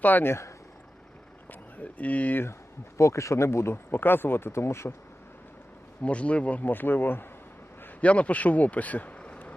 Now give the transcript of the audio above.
Стані. І поки що не буду показувати, тому що, можливо, я напишу в описі.